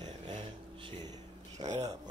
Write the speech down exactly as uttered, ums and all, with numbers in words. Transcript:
Man. Shit. Straight up, bro.